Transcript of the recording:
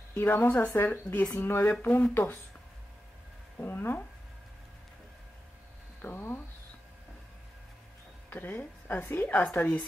Y vamos a hacer 19 puntos. 1, 2, 3, así hasta 19.